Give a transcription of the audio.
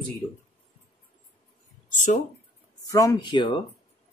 0. So from here,